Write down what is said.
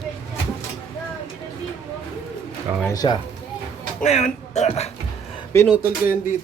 Okay siya. Ngayon, pinutol ko yung dito.